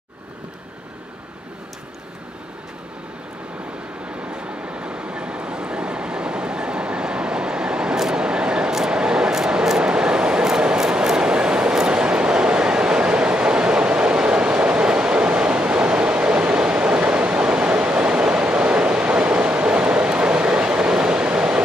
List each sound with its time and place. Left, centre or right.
4.3 s vehicle: right